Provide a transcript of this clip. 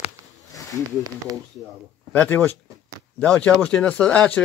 Üdvözlünk Ausztriába. Peti, most, de hogyha most én ezt elcserélem.